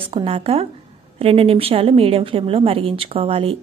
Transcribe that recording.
వేసుకున్నాక 2 నిమిషాలు మీడియం ఫ్లేమ్లో మరిగించుకోవాలి.